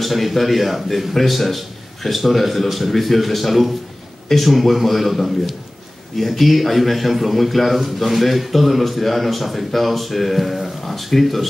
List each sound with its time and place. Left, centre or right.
0.0 s a man's voice: centre